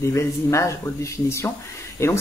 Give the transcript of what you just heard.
Des belles images haute définition. Et donc